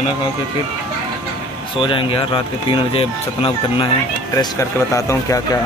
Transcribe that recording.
खाना खा के फिर सो जाएंगे यार। रात के 3 बजे सतना उतरना है। टेस्ट करके बताता हूँ क्या क्या।